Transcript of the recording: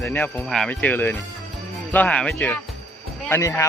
แต่เนี่ยผมหาไม่เจอเลยนี่ เราหาไม่เจอ อันนี้หา